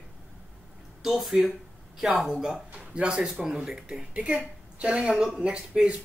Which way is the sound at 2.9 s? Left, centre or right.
Right.